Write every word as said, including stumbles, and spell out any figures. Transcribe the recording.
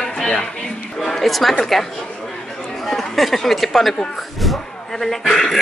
Ja. Eet smakelijk, hè? Met je pannenkoek. We hebben lekker.